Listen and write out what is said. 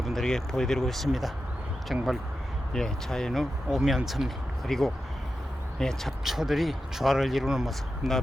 여러분들에게 보여드리고 있습니다. 정말 자연의 오묘한 섭리, 그리고 잡초들이 조화를 이루는 모습.